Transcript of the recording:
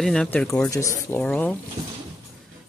Setting up their gorgeous floral.